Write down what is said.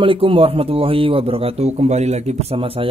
Assalamualaikum warahmatullahi wabarakatuh. Kembali lagi bersama saya.